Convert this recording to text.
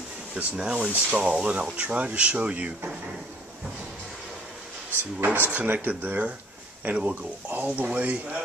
Is now installed, and I'll try to show you. See where it's connected there, and it will go all the way.